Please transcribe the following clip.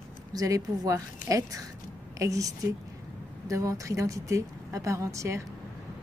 Vous allez pouvoir être, exister dans votre identité à part entière.